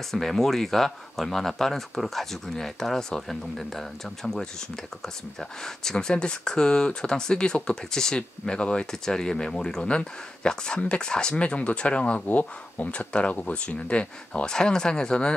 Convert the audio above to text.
메모리가 얼마나 빠른 속도를 가지고 있느냐에 따라서 변동된다는 점 참고해 주시면 될 것 같습니다. 지금 샌디스크 초당 쓰기 속도 170MB짜리의 메모리로는 약 340매 정도 촬영하고 멈췄다라고 볼 수 있는데 사양상에서는